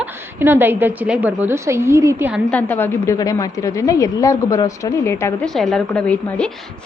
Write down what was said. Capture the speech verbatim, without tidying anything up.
ಇನ್ನೊಂದು ಐದು ಜಿಲ್ಲೆಗೆ ಬರ್ಬೋದು. ಸೊ ಈ ರೀತಿ ಹಂತ ಹಂತವಾಗಿ ಬಿಡುಗಡೆ ಮಾಡ್ತಿರೋದ್ರಿಂದ ಎಲ್ಲರಿಗೂ ಬರೋ ಅಷ್ಟರಲ್ಲಿ ಲೇಟ್ ಆಗುತ್ತೆ. ಸೊ ಎಲ್ಲರೂ ಕೂಡ ವೆಯ್ಟ್ ಮಾಡಿ.